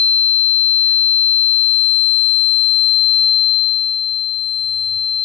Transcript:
(no speech)